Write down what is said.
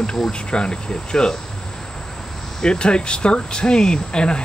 Towards trying to catch up. It takes 13 and a